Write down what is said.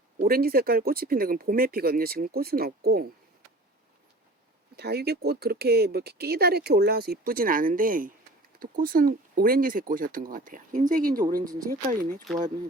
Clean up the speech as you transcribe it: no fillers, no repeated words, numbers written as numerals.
오렌지 색깔 꽃이 핀데 그건 봄에 피거든요. 지금 꽃은 없고 다육이 꽃 그렇게 뭐 이렇게 끼다랗게 올라와서 이쁘진 않은데 또 꽃은 오렌지색 꽃이었던 것 같아요. 흰색인지 오렌지인지 헷갈리네. 좋아하는.